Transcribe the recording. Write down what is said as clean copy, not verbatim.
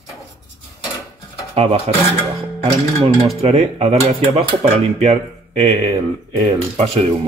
a bajar hacia abajo. Ahora mismo os mostraré a darle hacia abajo para limpiar el paso de humo.